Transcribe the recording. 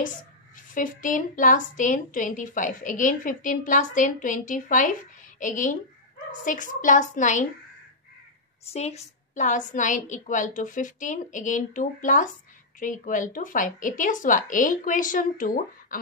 15 plus 10, 25. Again 15 plus 10, 25. Again 6 plus 9, 6 plus 9 equal to 15. Again 2 plus 3 equal to 5. এতিয়া চোৱা, এই ইকুৱেশ্যনটো।